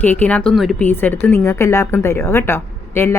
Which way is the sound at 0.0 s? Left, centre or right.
Centre.